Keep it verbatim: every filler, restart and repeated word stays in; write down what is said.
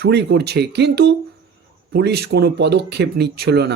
চুরি করছে, কিন্তু পুলিশ কোনো পদক্ষেপ নিচ্ছিল না।